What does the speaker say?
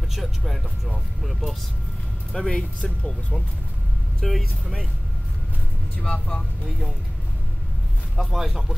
The church ground after all, with a bus. Very simple, this one. Too easy for me. Too hard for Lee Young. That's why he's not.